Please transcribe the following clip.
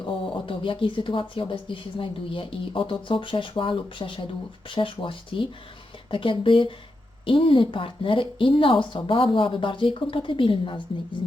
O to, w jakiej sytuacji obecnie się znajduje i o to, co przeszła lub przeszedł w przeszłości. Tak jakby inny partner, inna osoba byłaby bardziej kompatybilna z